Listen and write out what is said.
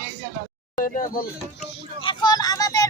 এখন আমাদের।